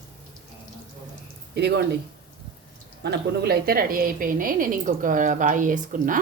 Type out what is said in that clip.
ఇదిగోండి మన పునుగులు అయితే రెడీ అయిపోయినాయి. నేను ఇంకొక బాయి వేసుకున్నా.